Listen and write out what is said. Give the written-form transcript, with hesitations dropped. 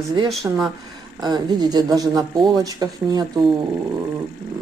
Развешено. Видите, даже на полочках нету.